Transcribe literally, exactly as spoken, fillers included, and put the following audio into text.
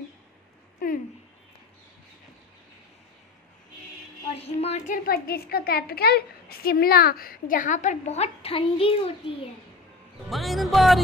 और हिमाचल प्रदेश का कैपिटल शिमला, जहाँ पर बहुत ठंडी होती है। Mind and body.